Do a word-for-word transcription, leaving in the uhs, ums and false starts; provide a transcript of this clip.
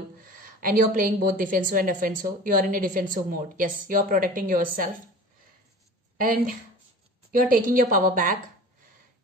And you're playing both defensive and offensive. You are in a defensive mode. Yes, you are protecting yourself and you're taking your power back.